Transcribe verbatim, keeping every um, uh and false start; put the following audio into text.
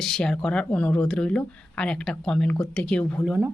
Share করার অনুরোধ রইল, আর একটা কমেন্ট করতে কেউ ভুলো না।